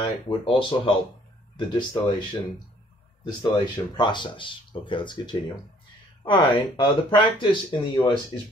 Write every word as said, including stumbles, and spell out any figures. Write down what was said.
Would also help the distillation distillation process. Okay, let's continue. All right, uh, the practice in the U S is